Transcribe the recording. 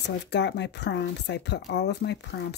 So I've got my prompts. I put all of my prompts.